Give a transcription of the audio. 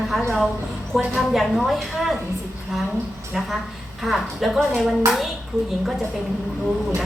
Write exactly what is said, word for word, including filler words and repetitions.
นะคะเราควรทำอย่างน้อย ห้าถึงสิบ ครั้งนะคะค่ะ แล้วก็ในวันนี้ครูหญิงก็จะเป็นคุณครูนะ